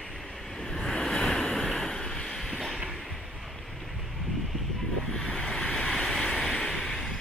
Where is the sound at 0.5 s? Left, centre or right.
Centre.